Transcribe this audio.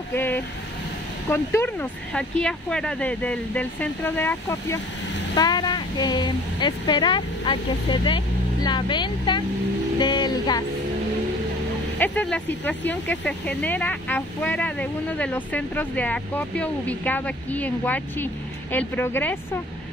Con turnos aquí afuera del centro de acopio para esperar a que se dé la venta del gas. Esta es la situación que se genera afuera de uno de los centros de acopio ubicado aquí en Huachi, El Progreso.